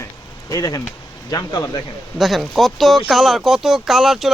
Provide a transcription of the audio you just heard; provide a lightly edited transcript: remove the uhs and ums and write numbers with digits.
এই দেখেন জাম কালার দেখেন। দেখেন কত কালার, কত কালার চলে।